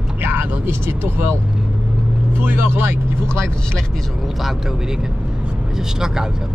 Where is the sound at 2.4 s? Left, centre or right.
Right.